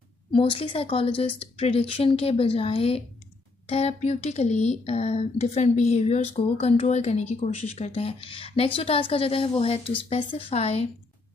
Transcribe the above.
Mostly psychologist prediction के बजाय therapeutically different behaviours को कंट्रोल करने की कोशिश करते हैं। नेक्स्ट जो टास्क आ जाता है वो है टू स्पेसिफाई।